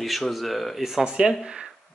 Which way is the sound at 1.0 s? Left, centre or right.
Right.